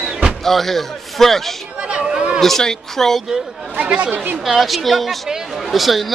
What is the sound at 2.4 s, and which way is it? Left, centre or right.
Speech, centre.